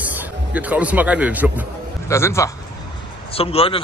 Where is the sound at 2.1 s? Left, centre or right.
Centre.